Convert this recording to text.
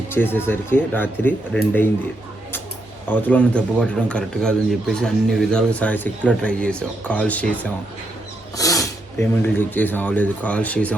చేసేసరికి రాత్రి 2 అయింది. అవతల తప్పు పట్టడం కరెక్ట్ కాదని చెప్పేసి అన్ని విధాలుగా సాయశక్తిలో ట్రై చేసాం. కాల్స్ చేసాం, పేమెంట్లు చెక్ చేసాం, అవ్వలేదు. కాల్స్ చేసాం.